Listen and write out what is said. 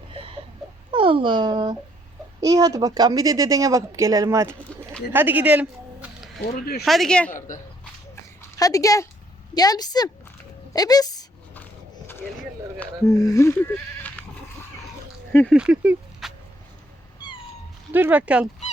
Allah. İyi hadi bakalım. Bir de dedene bakıp gelelim hadi. Hadi gidelim. Hadi gel. Hadi gel. Gel bizim. E biz. Geliyorlar gari. Dur bakalım.